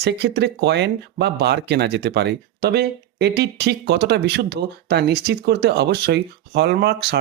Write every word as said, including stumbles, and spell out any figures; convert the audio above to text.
সেক্ষেত্রে কয়েন বা বার কেনা যেতে পারে। তবে এটি ঠিক কতটা বিশুদ্ধ তা নিশ্চিত করতে অবশ্যই হলমার্ক।